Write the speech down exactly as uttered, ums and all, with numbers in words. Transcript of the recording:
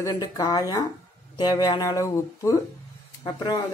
துண்டு காயம், தேவையான அளவு உப்பு, அப்புறம்.